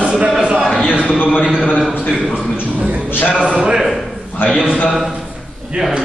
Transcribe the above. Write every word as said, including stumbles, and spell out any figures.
Себе казав. Гаєвська до Марійка тебе не пропустив, ти просто не чув. Ще раз. Говорив. Гаєвська. Є.